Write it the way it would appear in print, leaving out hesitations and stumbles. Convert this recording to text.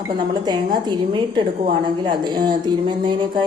അപ്പോൾ നമ്മൾ തേങ്ങ തിരുമ്മിയിട്ടെടുക്കുവാണെങ്കിൽ അത് തിരുമുന്നതിനേക്കാൾ.